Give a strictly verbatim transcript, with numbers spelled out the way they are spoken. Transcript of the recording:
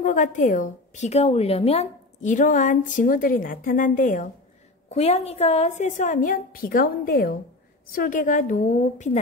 것 같아요. 비가 오려면 이러한 징후들이 나타난대요. 고양이가 세수하면 비가 온대요. 솔개가 높이